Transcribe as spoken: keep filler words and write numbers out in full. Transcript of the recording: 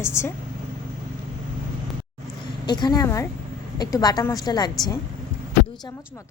আসছে। এখানে আমার একটু বাটা মশলা লাগছে, দুই চামচ মতো।